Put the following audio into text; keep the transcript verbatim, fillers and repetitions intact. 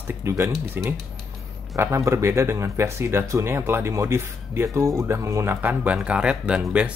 Juga nih di sini. Karena berbeda dengan versi Datsunnya yang telah dimodif, dia tuh udah menggunakan ban karet dan base.